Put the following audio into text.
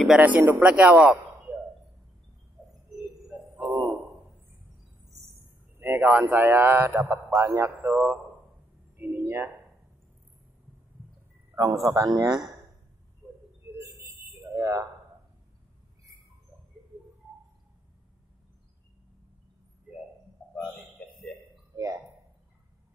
Beresin duplek ya, Wok. Ini kawan saya dapat banyak tuh ininya, rongsokannya. Ya. Ya.